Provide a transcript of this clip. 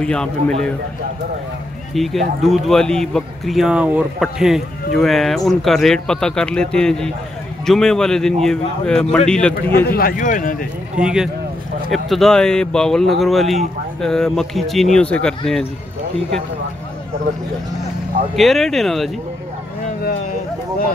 यहाँ पे मिलेगा। ठीक है, दूध वाली बकरियाँ और पट्ठे जो हैं उनका रेट पता कर लेते हैं जी। जुमे वाले दिन ये मंडी लगती है जी। ठीक है, इब्तदा है बहावल नगर वाली मक्खी चीनियों से करते हैं जी। ठीक है, क्या रेट है ना जी?